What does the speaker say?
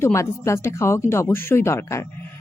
তো মাদার্স প্লাসটা খাওয়াও কিন্তু অবশ্যই দরকার।